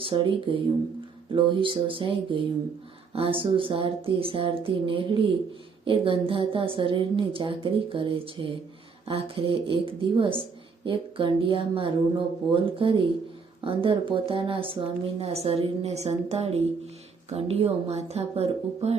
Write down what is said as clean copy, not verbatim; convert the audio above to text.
સડી ગયું, લોહી શોષાઈ ગયું. આંસુ સારતી સારતી નેહડી એ ગંધાતા શરીરની ચાકરી કરે છે. આખરે એક દિવસ એક કંડિયામાં રૂનો પોલ કરી અંદર પોતાના સ્વામીના શરીરને સંતાડી કંડિયો માથા પર ઉપાડી.